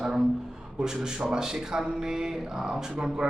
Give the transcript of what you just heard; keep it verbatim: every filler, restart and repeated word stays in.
সাধারণ পরিষদের সভা, সেখানে অংশগ্রহণ করার।